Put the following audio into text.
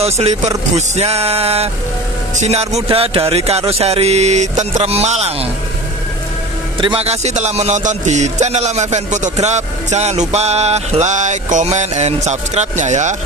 Sleeper busnya Sinar Muda dari karoseri Tentrem Malang. Terima kasih telah menonton di channel MFN Photograph. Jangan lupa like, comment, and subscribe-nya ya.